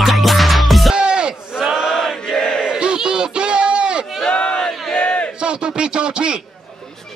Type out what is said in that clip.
Sangue! Tudo o quê? Sangue! Solta o beat.